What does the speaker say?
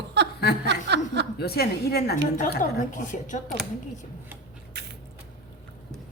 요새는 이래 낳는다 저도 없는 하더라고. 기시, 저도 없는 기시.